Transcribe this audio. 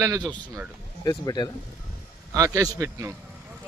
చూస్తున్నాడు. కేసు పెట్టారా? కేసు పెట్టినాం.